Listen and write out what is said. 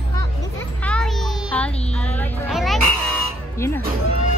This is Holly. Holly. I like her. Yun na.